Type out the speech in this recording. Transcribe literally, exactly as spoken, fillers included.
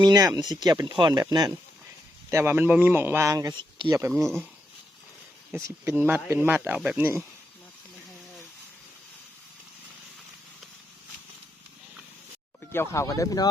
มีน้ำสิเกี่ยวเป็นพรแบบนั้น แต่ว่ามันบ่มีหม่องวางก็สิเกี่ยวแบบนี้ ก็สิเป็นมัดเป็นมัดเอาแบบนี้ ไปเกี่ยวข่าวกันเด้อพี่น้อง